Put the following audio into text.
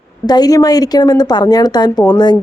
ധൈര്യമായിരിക്കണമെന്ന് പറഞ്ഞാണ് താൻ പോകുന്നതെങ്കിൽ.